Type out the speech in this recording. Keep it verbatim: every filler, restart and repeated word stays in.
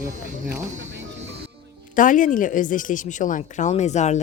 Yapılıyor. Dalyan ile özdeşleşmiş olan kral mezarlığı.